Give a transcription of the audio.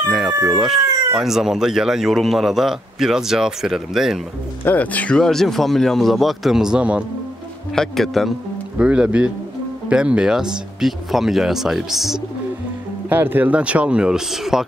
Ne yapıyorlar? Aynı zamanda gelen yorumlara da biraz cevap verelim, değil mi? Evet, güvercin familyamıza baktığımız zaman hakikaten böyle bir bembeyaz bir familyaya sahibiz. Her telden çalmıyoruz. Farklı.